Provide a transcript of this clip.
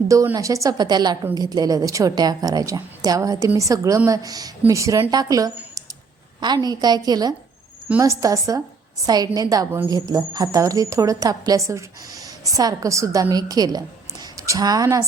दोन अशा चपात्या लाटून घेतलेल्या होत्या छोट्या आकाराच्या. त्यावरती मी सगळं मिश्रण टाकलं आणि काय केलं, मस्त असं साईडने दाबून घेतलं. हातावरती थोडं थापल्यासारखंसुद्धा मी केलं. छान.